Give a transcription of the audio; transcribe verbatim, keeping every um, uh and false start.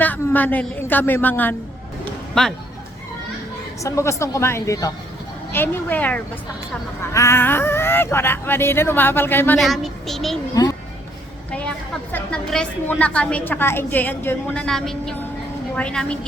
Na manen, kami mangan. Mal, saan mo gustong kumain dito? Anywhere, basta kasama ka. Ay, kuna maninin, umapal kay manen. Yummy tining. Kaya kakabsat, nag-rest muna kami, tsaka enjoy-enjoy muna namin yung buhay namin.